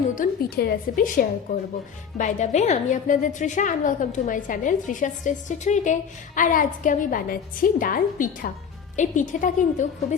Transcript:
নতুন পিঠের recipe share করব। By the way, আমি আপনাদের Trisha and welcome to my channel Trisha's Tasty ট্রিটে। আর আজকে আমি বানাচ্ছি ডাল পিঠা। এই পিঠেটা কিন্তু খুবই